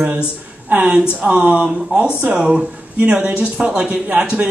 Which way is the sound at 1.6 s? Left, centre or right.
Right.